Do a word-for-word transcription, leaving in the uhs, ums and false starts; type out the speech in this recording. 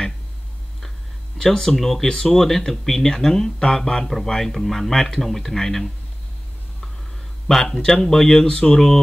អញ្ចឹងសំណួរគេសួរនេះទាំងពីរនាក់ហ្នឹងតើបានប្រវែងប៉ុន្មានម៉ែត្រក្នុងមួយថ្ងៃហ្នឹងបាទអញ្ចឹងបើយើងសួរ។